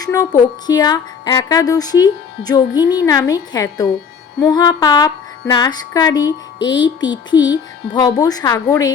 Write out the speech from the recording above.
কৃষ্ণপক্ষিয়া একাদশী যোগিনী নামে খ্যাত। মহাপাপ নাশকারী এই তিথি ভবসাগরে।